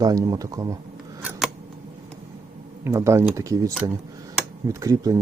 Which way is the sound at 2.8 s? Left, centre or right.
Centre.